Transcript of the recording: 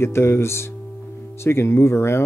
Get those so you can move around.